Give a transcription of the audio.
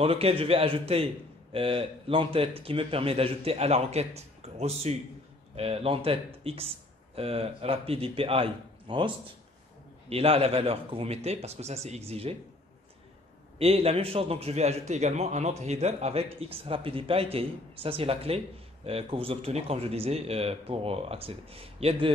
Dans lequel je vais ajouter l'entête qui me permet d'ajouter à la requête reçue l'entête X Rapid API host. Et là, la valeur que vous mettez, parce que ça, c'est exigé. Et la même chose, donc je vais ajouter également un autre header avec X Rapid API Key. Ça, c'est la clé que vous obtenez, comme je disais, pour accéder. Il y a